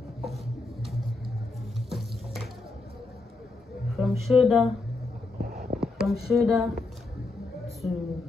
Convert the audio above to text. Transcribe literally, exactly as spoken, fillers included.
From shoulder, from shoulder to.